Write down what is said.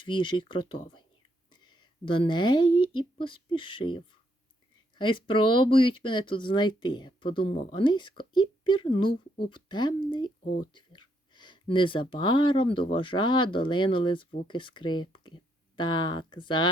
Свіжій кротовині. До неї і поспішив. Хай спробують мене тут знайти, подумав Онисько і пірнув у темний отвір. Незабаром до вожа долинули звуки скрипки. Так,